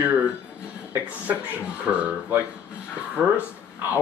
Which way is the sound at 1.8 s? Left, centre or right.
Centre.